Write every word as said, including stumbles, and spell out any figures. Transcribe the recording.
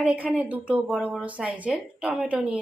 আর এখানে দুটো বড় বড় সাইজের টমেটো নিয়ে।